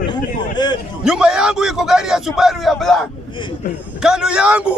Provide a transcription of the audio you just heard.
Nyuma yangu iko gari ya Subaru ya black. Kando yangu.